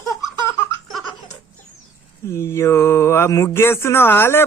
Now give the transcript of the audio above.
అయ్యో, ఆ ముగ్గేస్తున్నావా?